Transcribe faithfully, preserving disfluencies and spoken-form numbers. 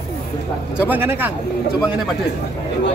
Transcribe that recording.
Coba ngene, Kang. Coba ngene, Pak De.